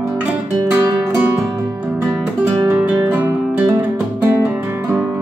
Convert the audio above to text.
(no speech)